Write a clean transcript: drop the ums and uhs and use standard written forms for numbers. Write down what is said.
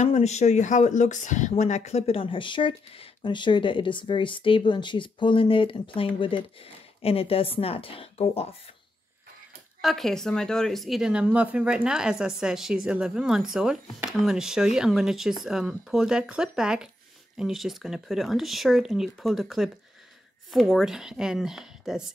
I'm going to show you how it looks when I clip it on her shirt. I'm going to show you that it is very stable and she's pulling it and playing with it and it does not go off. Okay, so my daughter is eating a muffin right now. As I said, she's 11 months old. I'm going to show you. I'm going to just pull that clip back and you're just going to put it on the shirt and you pull the clip forward and that's